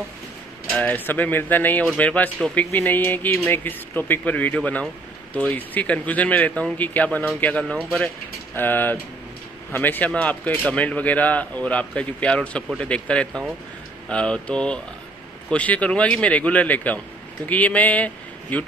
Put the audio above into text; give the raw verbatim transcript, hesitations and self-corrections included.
समय मिलता नहीं है और मेरे पास टॉपिक भी नहीं है कि मैं किस टॉपिक पर वीडियो बनाऊं, तो इसी कन्फ्यूज़न में रहता हूं कि क्या बनाऊं क्या करना हूं। पर आ, हमेशा मैं आपके कमेंट वगैरह और आपका जो प्यार और सपोर्ट है देखता रहता हूं। तो कोशिश करूंगा कि मैं रेगुलर लेकर आऊँ, क्योंकि ये मैं यूट्यूब।